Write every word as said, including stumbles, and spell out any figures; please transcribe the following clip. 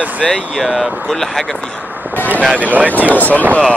إزاي بكل حاجة فيها. إحنا دلوقتي وصلنا.